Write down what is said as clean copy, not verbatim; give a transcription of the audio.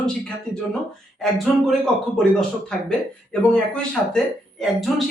শিক্ষার্থীর জন্য একজন করে কক্ষ পরিদর্শক থাকবে এবং একই সাথে একজন।